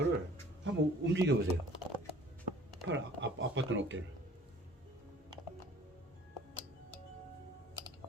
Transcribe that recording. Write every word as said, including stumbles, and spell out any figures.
한번 움직여 보세요. 팔 아, 아팠던 어깨를.